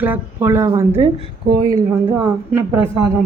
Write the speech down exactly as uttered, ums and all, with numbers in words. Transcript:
Clock போல் வந்து கோயில் வந்து அன்னப்பிரசாதம்.